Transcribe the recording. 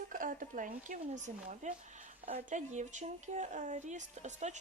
Тепленькі, вони зимові. Для дівчинки ріст.